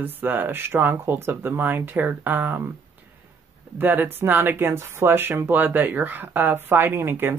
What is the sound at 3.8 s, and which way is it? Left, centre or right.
Speech, right.